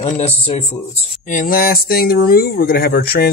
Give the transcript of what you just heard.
Unnecessary fluids. And last thing to remove, we're going to have our